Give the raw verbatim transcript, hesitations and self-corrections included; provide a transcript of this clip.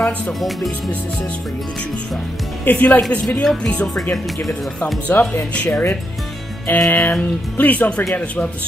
To home-based businesses for you to choose from. If you like this video, please don't forget to give it a thumbs up and share it. And please don't forget as well to